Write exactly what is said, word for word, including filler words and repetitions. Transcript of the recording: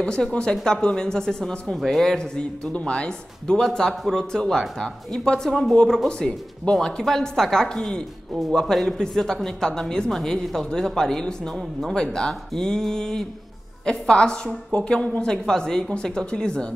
Você consegue estar pelo menos acessando as conversas e tudo mais do WhatsApp por outro celular, tá? E pode ser uma boa pra você. Bom, aqui vale destacar que o aparelho precisa estar conectado na mesma rede, tá? Os dois aparelhos, senão não vai dar. E é fácil, qualquer um consegue fazer e consegue estar utilizando.